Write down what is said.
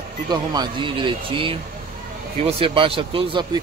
Tudo arrumadinho, direitinho. Aqui você baixa todos os aplicativos.